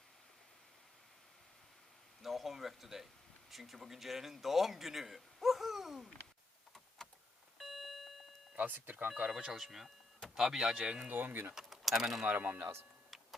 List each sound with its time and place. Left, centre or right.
2.2 s a man's voice: centre
7.6 s alarm clock: centre
8.5 s speech: right
9.3 s speech: centre
11.0 s speech: right
11.5 s speech: centre
12.2 s speech: right